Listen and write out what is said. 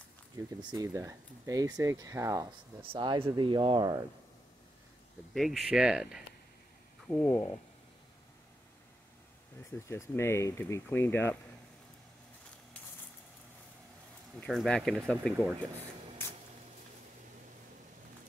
You can see the basic house, the size of the yard, the big shed, pool. This is just made to be cleaned up and turned back into something gorgeous.